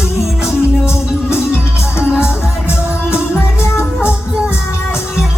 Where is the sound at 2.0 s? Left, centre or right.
Centre.